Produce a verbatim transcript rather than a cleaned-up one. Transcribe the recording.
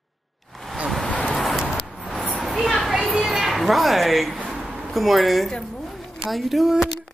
See how crazy it is? Right. Good morning. Good morning. How you doing?